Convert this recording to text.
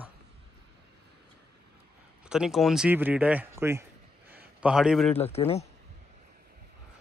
पता नहीं कौन सी ब्रीड है, कोई पहाड़ी ब्रीड लगती है नहीं।